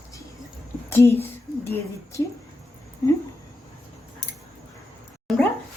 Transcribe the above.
Cheese দিয়ে দিচ্ছি। আমরা।